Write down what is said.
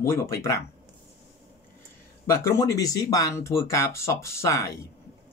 25។ បាទ ក្រុមហ៊ុន EBC បានធ្វើការផ្សព្វផ្សាយ។